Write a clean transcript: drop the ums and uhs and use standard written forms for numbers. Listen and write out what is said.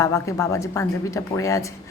বাবা যে পাঞ্জাবিটা পরে আছে।